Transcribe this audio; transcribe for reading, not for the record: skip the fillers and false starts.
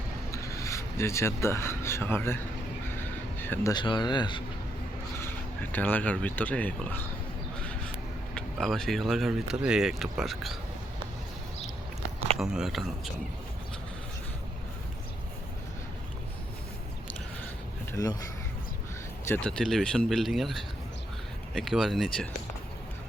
যে জেদ্দা শহরে, জেদ্দা শহরের একটা এলাকার ভিতরে এগুলা আবাসিক এলাকার ভিতরে এই একটা পার্ক সময় কাটানোর জন্য। এটা হলো Jeddah television building এর একেবারে নিচে।